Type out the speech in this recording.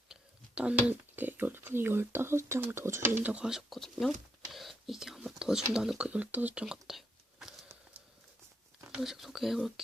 일단은 이게 이분이 15장을 더 주신다고 하셨거든요. 이게 아마 더 준다는 그 15장 같아요. 하나씩 소개해볼게요.